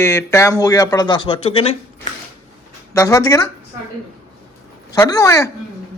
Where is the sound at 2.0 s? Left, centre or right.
Left.